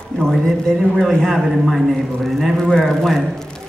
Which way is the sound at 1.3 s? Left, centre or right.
Centre.